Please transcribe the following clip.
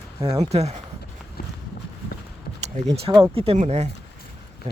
예, 아무튼 여긴 차가 없기 때문에.